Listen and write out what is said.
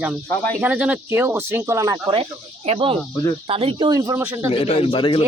এখানে যেন কেউ উশৃঙ্খলা না করে এবং তাদেরকেও ইনফরমেশনটা দিবেন। বাইরে গেলে।